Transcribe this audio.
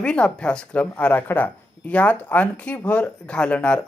नवीन अभ्यासक्रम आराखडा यात आणखी भर घालणार.